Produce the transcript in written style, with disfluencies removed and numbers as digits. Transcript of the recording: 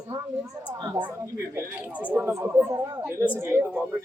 చూసుకుంటాం.